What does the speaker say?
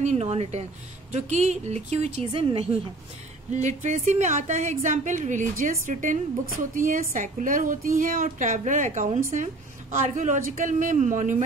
यानी non written, जो कि लिखी हुई चीजें नहीं है। लिटरेसी में आता है example religious written books होती हैं, सेकुलर होती हैं और ट्रैवलर अकाउंट्स हैं। आर्कियोलॉजिकल में मॉन्यूमेंट।